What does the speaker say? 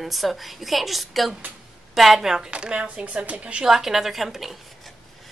So you can't just go bad mouthing something because you like another company.